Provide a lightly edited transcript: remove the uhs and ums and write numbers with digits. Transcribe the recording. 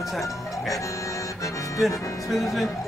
Attack. Okay. Spin, spin, spin, spin.